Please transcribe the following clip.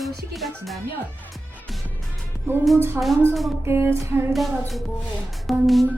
시기가 지나면 너무 자연스럽게 잘 돼가지고 아니.